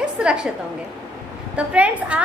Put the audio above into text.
सुरक्षित होंगे। तो फ्रेंड्स,